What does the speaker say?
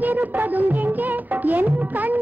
இருப்பதும் எங்கே? என் கண்.